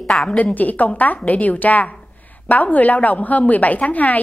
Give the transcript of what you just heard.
Tạm đình chỉ công tác để điều tra. Báo Người Lao động hôm 17 tháng 2.